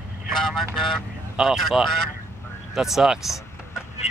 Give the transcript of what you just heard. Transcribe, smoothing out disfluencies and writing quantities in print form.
Yeah, my bad. Oh, fuck. That sucks.